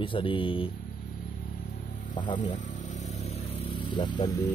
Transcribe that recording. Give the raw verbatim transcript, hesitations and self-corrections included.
Bisa dipahami ya. Silahkan di.